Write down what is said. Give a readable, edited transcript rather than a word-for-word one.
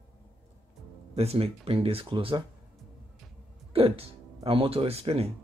Let's bring this closer. Good. Our motor is spinning.